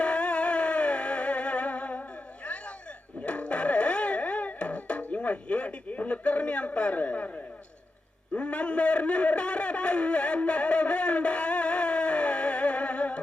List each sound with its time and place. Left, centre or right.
0.0 s music: centre
8.4 s a man's voice: centre